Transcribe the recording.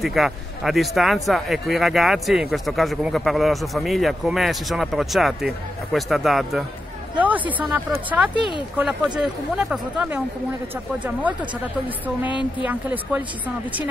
A distanza, ecco, i ragazzi, in questo caso comunque parlo della sua famiglia, come si sono approcciati a questa DAD? Loro si sono approcciati con l'appoggio del comune, per fortuna abbiamo un comune che ci appoggia molto, ci ha dato gli strumenti, anche le scuole ci sono vicine.